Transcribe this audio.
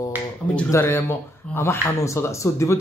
uu Ama jiro. Dareemo ama xanuunsado asoo dibadda.